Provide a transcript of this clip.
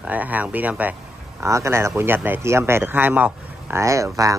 Đấy, hàng bên em về. Đó, cái này là của Nhật này thì em về được hai màu. Đấy, vàng.